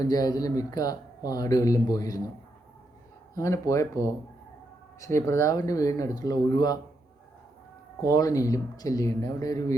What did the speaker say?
പഞ്ചായത്തിലെ മിക്ക വാർഡുകളിലും പോയിരുന്നു. അങ്ങനെ പോയപ്പോൾ ശ്രീ പ്രതാപന്റെ വീടിനടുത്തുള്ള ഉഴുവ കോളനിയിലും ചെല്ലുകയുണ്ടായി. അവിടെ ഒരു